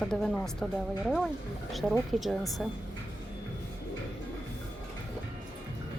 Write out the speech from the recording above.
99 гривень широкі джинси.